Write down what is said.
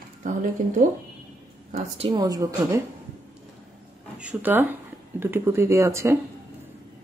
তাহলে কিন্তু কাজটি মজবুত হবে। সুতা দুটি পুঁতি দেওয়া আছে।